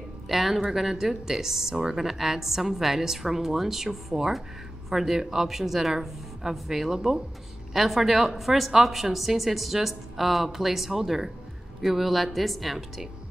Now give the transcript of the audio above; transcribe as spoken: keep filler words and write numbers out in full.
And we're gonna do this. So we're gonna add some values from one to four for the options that are available. And for the first option, since it's just a placeholder, we will let this empty.